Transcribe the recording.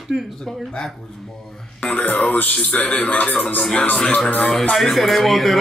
It's like a backwards bar. On that old shit that you know, I told them don't want He said they want that.